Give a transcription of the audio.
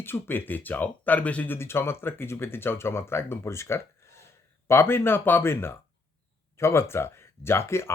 কিছু পেতে চাও, তার বেশি যদি ছমাত্রা, কিছু পেতে চাও ছমাত্রা, একদম পরিষ্কার। পাবে না, পাবে না ছমাত্রা। যাকে।